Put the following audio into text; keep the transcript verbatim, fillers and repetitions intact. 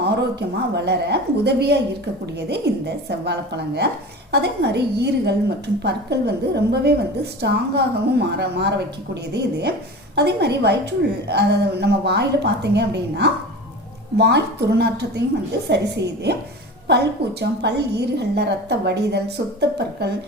ஆரோக்கியமாக வளர உதவியாக இருக்கக்கூடியது இந்த செவ்வாழைப்பழங்க. அதே மாதிரி ஈறுகள் மற்றும் பற்கள் வந்து ரொம்பவே வந்து ஸ்ட்ராங்காகவும் மாற மாற வைக்கக்கூடியது இது. அதே மாதிரி வயிற்றுள், அதாவது நம்ம வாயில் பார்த்தீங்க அப்படின்னா வாய் துர்நாற்றத்தையும் வந்து சரி செய்யுது. பல் கூச்சம், பல் ஈறுகளில் ரத்த வடிதல், சுத்த பற்கள்.